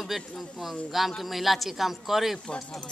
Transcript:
गामके महिला छियै, काम करै पड़तै।